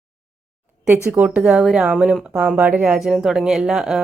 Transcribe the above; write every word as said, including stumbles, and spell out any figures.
തെച്ചിക്കോട്ടുകാവ് രാമനും പാമ്പാടി രാജനും തുടങ്ങിയ എല്ലാ.